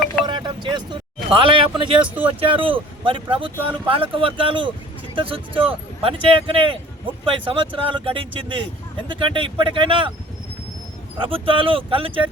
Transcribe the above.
పోరాటం చేస్తూ కాలయాపన చేస్తూ వచ్చారు. మరి ప్రభుత్వాలు, పాలక వర్గాలు చిత్తశుద్ధితో పనిచేయకనే 30 సంవత్సరాలు గడించింది. ఎందుకంటే ఇప్పటికైనా ప్రభుత్వాలు కళ్ళు.